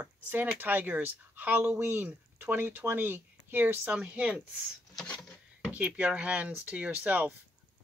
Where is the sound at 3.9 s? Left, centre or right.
Right.